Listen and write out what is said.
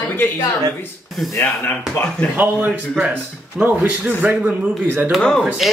Can we get easier movies? Yeah, and I'm fucked. Polar Express. No, we should do regular movies. I don't know.